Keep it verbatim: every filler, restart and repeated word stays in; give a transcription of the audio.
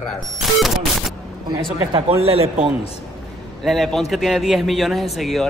Raro. Con eso que está con Lele Pons. Lele Pons, que tiene diez millones de seguidores.